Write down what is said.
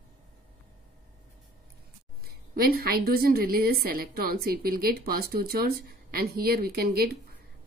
When hydrogen releases electrons, it will get positive charge, and here we can get